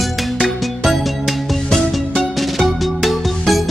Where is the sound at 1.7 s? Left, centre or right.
Centre.